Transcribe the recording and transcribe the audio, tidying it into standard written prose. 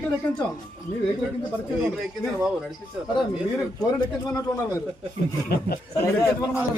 Vehicle ఎక్కించాం, మీ vehicle ఎక్కించే పరిస్థితి ఉంది. బాబు నడిపించారు. అరే, మీరు కోరిన ఎక్కించమన్నట్లు ఉన్నారు మీరు. మీరు ఎక్కించమని.